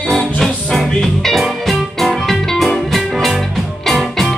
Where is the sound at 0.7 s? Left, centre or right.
Centre.